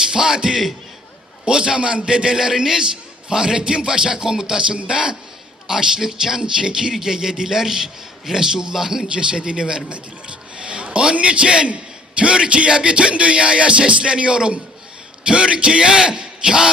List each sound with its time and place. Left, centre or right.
0.1 s speech: centre
1.5 s speech: right
9.0 s a man's voice: right